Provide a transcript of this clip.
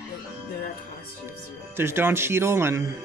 There's Don Cheadle and